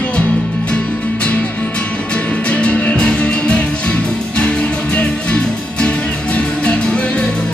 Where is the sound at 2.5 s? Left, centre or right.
Left.